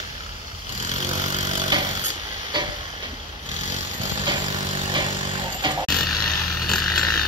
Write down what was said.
(no speech)